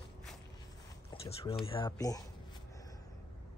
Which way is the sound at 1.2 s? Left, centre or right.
Left.